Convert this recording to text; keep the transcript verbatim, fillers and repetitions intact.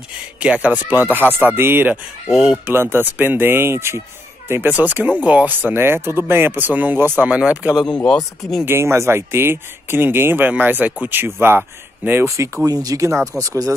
Que é aquelas plantas rastadeira ou plantas pendente. Tem pessoas que não gostam, né? Tudo bem a pessoa não gostar, mas não é porque ela não gosta que ninguém mais vai ter, que ninguém vai mais vai cultivar, né? Eu fico indignado com as coisas.